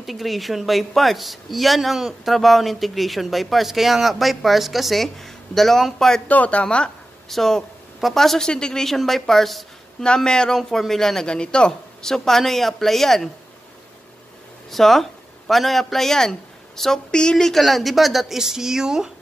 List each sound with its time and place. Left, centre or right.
0.0 s speech: centre
6.2 s speech: left
7.2 s speech: centre
10.0 s a man's voice: centre
14.7 s speech: centre